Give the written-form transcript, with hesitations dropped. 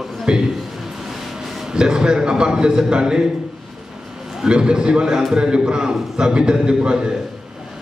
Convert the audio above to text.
Pays. J'espère qu'à partir de cette année, le festival est en train de prendre sa vitesse de croisière.